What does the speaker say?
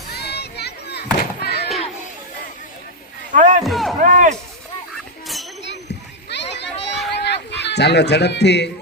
ચાલો ઝડપથી.